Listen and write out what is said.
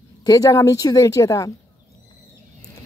대장암이 치유될지어다.